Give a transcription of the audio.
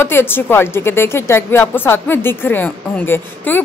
बहुत ही अच्छी क्वालिटी के, देखिए टैग भी आपको साथ में दिख रहे होंगे, क्योंकि।